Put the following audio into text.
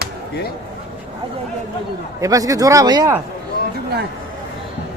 এ পাশে কি জোড়া ভাইয়া?